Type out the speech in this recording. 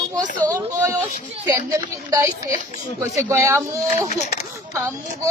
বছর বয়স, স্যান্ডেল পিন্দাইছে, কইছে গয় আম্মু আম্মু গো।